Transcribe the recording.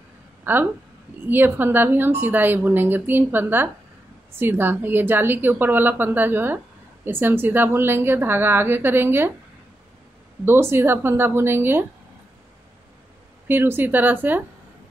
अब ये फंदा भी हम सीधा ही बुनेंगे, 3 फंदा सीधा। ये जाली के ऊपर वाला फंदा जो है इसे हम सीधा बुन लेंगे, धागा आगे करेंगे, 2 सीधा फंदा बुनेंगे, फिर उसी तरह से।